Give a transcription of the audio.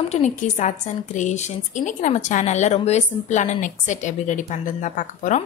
To Nikki's Arts and Creations. இன்றைக்கி நம்ம சேனலில் ரொம்பவே சிம்பிளான நெக் செட் எப்படி ரெடி பண்ணுறதுன்னு தான் பார்க்க போகிறோம்.